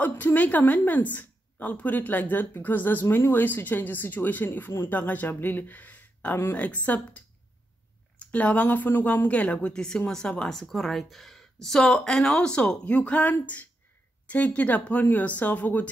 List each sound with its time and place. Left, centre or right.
0.0 s a woman's voice: left
8.2 s a woman's voice: left
9.8 s a woman's voice: centre; by 15.9 s left